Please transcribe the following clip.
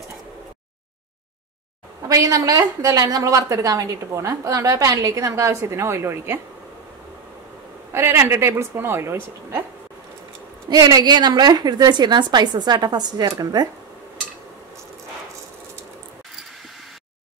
അപ്പോൾ ഈ നമ്മൾ ഇതെല്ലാം നമ്മൾ വറുത്തെടുക്കാൻ വേണ്ടിയിട്ട് പോകണം. അപ്പോൾ നമ്മുടെ പാനിലേക്ക് നമുക്ക് ആവശ്യത്തിന് ഓയിൽ ഒഴിക്കാം. ഒരു 2 table spoon oil ഒഴിച്ചിട്ടുണ്ട്. ഇതിലേക്ക് നമ്മൾ എടുത്ത് വെച്ചിരുന്ന സ്പൈസസ് ആട്ടോ ഫസ്റ്റ് ചേർക്കുന്നത്.